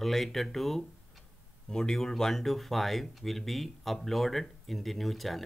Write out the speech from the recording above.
Related to module 1 to 5 will be uploaded in the new channel.